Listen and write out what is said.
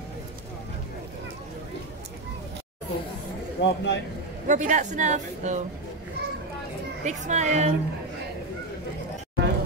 Rob, no. Robbie, that's enough. Oh. Big smile.